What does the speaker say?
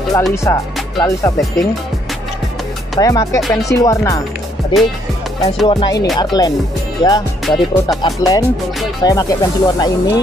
Lalisa Blackpink. Saya pakai pensil warna. Jadi pensil warna ini Artland ya, dari produk Artland. Saya pakai pensil warna ini.